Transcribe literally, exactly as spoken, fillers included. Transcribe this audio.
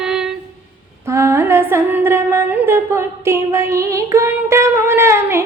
పాలసంద్రమందు పుట్టి వైకుంఠమున.